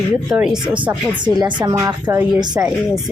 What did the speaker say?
Distributor is usa pod sila sa mga carrier sa.